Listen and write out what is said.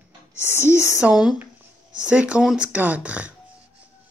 654.